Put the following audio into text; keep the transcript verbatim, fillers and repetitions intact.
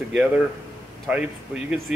Together types, but you can see.